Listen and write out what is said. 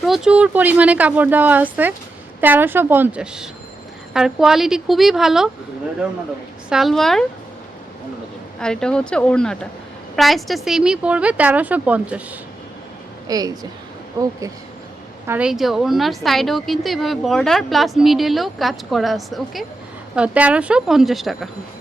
প্রচুর পরিমাণে কাপড় দেওয়া আছে, 1350। আর কোয়ালিটি খুবই ভালো। সালোয়ার আর এটা হচ্ছে ওড়নাটা। প্রাইসটা সেমই পড়বে 1350। এই যে ওকে। আর এই যে ওড়নার সাইডেও কিন্তু এভাবে বর্ডার প্লাস মিডলেও কাজ করা আছে। ওকে, 1350 টাকা।